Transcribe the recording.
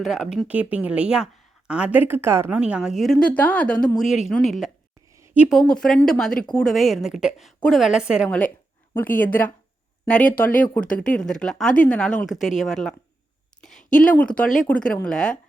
அப்படின்னு கேட்பீங்க இல்லையா? அதற்கு காரணம் நீங்கள் அங்கே இருந்து தான் அதை வந்து முறியடிக்கணும்னு இல்லை. இப்போ உங்கள் ஃப்ரெண்டு மாதிரி கூடவே இருந்துக்கிட்டு கூட வேலை செய்கிறவங்களே உங்களுக்கு எதிராக நிறைய தொல்லையை கொடுத்துக்கிட்டு இருந்திருக்கலாம். அது இந்த நாள் உங்களுக்கு தெரிய வரலாம். இல்லை உங்களுக்கு தொல்லையை கொடுக்குறவங்கள.